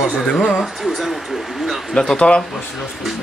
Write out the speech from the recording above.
Ça demain, hein. Là, t'entends là?